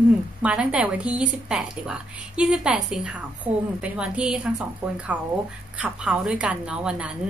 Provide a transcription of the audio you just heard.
มาตั้งแต่วันที่ 28 ดีกว่า 28 สิงหาคม เป็นวันที่ทั้งสองคนเขา Clubhouse ด้วยกันเนาะวันนั้น